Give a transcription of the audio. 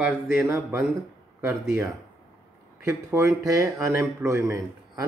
कर्ज देना बंद कर दिया। फिफ्थ पॉइंट है अनएम्प्लॉयमेंट।